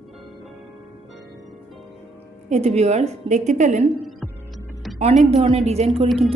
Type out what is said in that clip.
এই তো ভিউয়ার্স, দেখতে পেলেন অনেক ধরনের ডিজাইন করে কিন্তু।